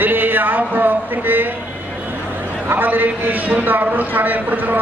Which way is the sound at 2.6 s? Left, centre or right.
Right.